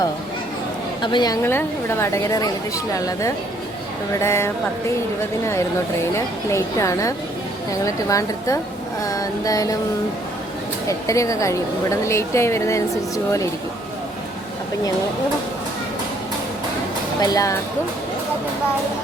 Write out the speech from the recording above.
അപ്പോൾ ഞങ്ങൾ ഇവിടെ വടകര റെയിൽവേ സ്റ്റേഷനിലുള്ളത്. ഇവിടെ 10:20-നായിരുന്നു ട്രെയിന്. ലേറ്റാണ്. ഞങ്ങൾ ട്രിവാൻഡ്രത്ത് എന്തായാലും 8:30-ഒക്കെ കഴിയും. ഇവിടെ നിന്ന് ലേറ്റായി വരുന്നതനുസരിച്ച് പോലെ ഇരിക്കും. അപ്പം എല്ലാവർക്കും.